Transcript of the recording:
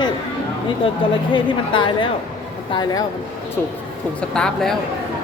นี่ตัวจระเข้ที่มันตายแล้ว มันตายแล้ว มันถูกสตาร์ฟแล้ว